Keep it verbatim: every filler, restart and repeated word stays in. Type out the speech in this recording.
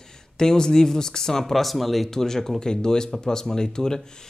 Tem os livros que são a próxima leitura, já coloquei dois para a próxima leitura.